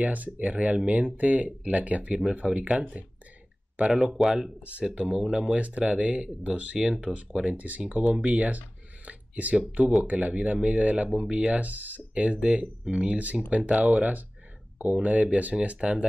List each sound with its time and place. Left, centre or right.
0.0 s speech: right
3.8 s speech: centre
7.5 s speech: right